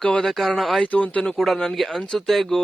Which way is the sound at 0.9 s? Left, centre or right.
Left.